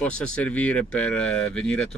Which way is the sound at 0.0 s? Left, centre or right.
Centre.